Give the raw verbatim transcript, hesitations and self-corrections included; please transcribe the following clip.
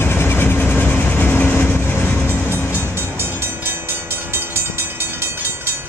(no speech)